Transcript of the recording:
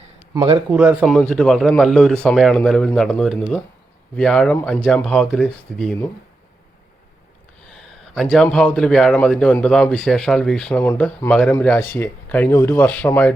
മകരക്കൂറുകാരെ സംബന്ധിച്ചിട്ട് വളരെ നല്ലൊരു സമയമാണ് നിലവിൽ നടന്നു വരുന്നത്. വ്യാഴം അഞ്ചാം ഭാവത്തിൽ സ്ഥിതി ചെയ്യുന്നു. അഞ്ചാം ഭാവത്തിൽ വ്യാഴം അതിന്റെ ഒൻപതാം വിശേഷാൽ വീക്ഷണം കൊണ്ട് മകരം രാശിയെ കഴിഞ്ഞ ഒരു വർഷമായിട്ട്.